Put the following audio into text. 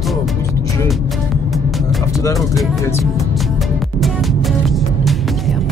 То будет уже автодорога М5.